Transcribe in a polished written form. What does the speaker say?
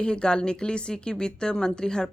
ایہہ گل نکلی سی کہ وت منتری۔